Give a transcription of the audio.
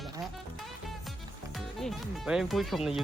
นะฮะ ไม่ผู้ชมใน